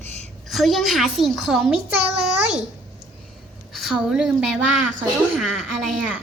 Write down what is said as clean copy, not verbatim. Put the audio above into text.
เขายังหาสิ่งของไม่เจอเลย เขาลืมไปว่าเขาต้องหาอะไรอะ